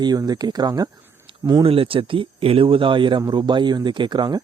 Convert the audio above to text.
வந்து கேட்குறாங்க. 3,70,000 ரூபாய் வந்து கேட்குறாங்க.